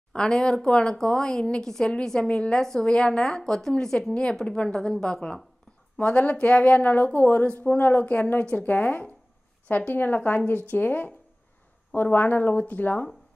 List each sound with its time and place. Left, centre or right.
0.1 s a woman's voice: centre
4.7 s a woman's voice: centre
6.0 s speech: left